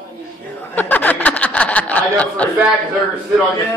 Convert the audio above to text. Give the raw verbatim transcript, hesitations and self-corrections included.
Maybe, I know for a fact, 'cause I sit on your.